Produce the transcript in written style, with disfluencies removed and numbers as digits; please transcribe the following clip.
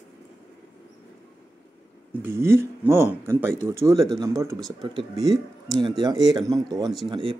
B mo kan pai tur chu let the number to be subtracted be nge kan tiang a kan mang to an ching khan a.